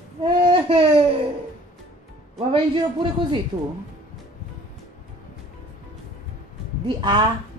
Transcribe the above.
Ma vai in giro pure così tu? Di A.